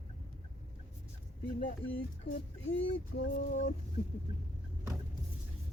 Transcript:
Pinaikot-ikot.